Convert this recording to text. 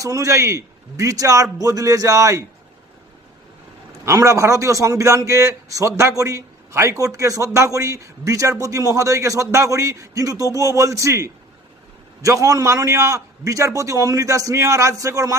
অনুযায়ী বিচার বদলে যায়। আমরা ভারতীয় সংবিধানকে শ্রদ্ধা করি, হাইকোর্টকে শ্রদ্ধা করি, বিচারপতি মহোদয়কে শ্রদ্ধা করি, কিন্তু তবুও বলছি, যখন মাননীয় বিচারপতি অমৃতা স্নেহা রাজশেখর।